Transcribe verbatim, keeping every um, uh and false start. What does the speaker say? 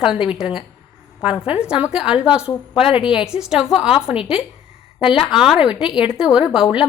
கலந்து விட்டுருங்க. பாருங்கள் ஃப்ரெண்ட்ஸ், நமக்கு அல்வா சூப்பராக ரெடி ஆகிடுச்சு. ஸ்டவ்வை ஆஃப் பண்ணிவிட்டு நல்லா ஆற விட்டு எடுத்து ஒரு பவுலில்.